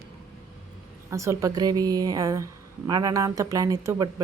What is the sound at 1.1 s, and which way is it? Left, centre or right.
A woman's voice, centre.